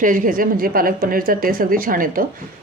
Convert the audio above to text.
Fresh घ्यायचे, म्हणजे पालक पनीरचा टेस्ट अगदी छान येतो.